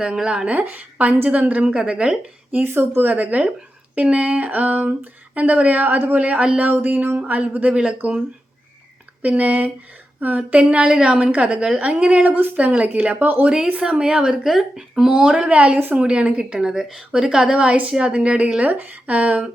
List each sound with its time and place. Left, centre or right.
0.0 s speech: centre
0.4 s speech: right
1.6 s a woman's voice: right
2.5 s a woman's voice: right
6.6 s speech: right
9.2 s speech: right
10.6 s a woman's voice: centre
12.4 s a woman's voice: right
13.1 s speech: right
13.4 s speech: centre
15.2 s a woman's voice: centre